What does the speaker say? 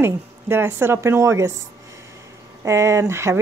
That I set up in August. And